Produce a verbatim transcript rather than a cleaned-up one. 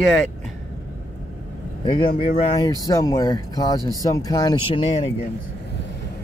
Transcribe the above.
Yet. They're gonna be around here somewhere causing some kind of shenanigans.